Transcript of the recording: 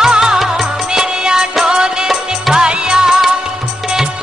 मेरे ढोल सिपाहिया।